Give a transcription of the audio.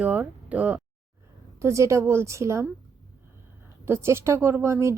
তো যেটা বলছিলাম, তো চেষ্টা করব আমি।